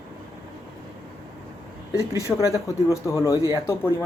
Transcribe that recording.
এই যে কৃষকরা যে ক্ষতিগ্রস্ত হলো, এই যে এত পরিমাণ।